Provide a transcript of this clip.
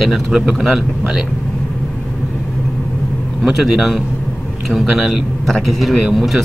Tener tu propio canal, ¿vale? Muchos dirán que un canal, ¿para qué sirve? O muchos